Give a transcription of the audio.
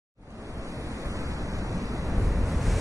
(no speech)